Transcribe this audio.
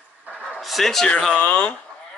Since you're home.